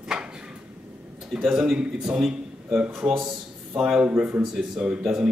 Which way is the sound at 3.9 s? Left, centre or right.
Right.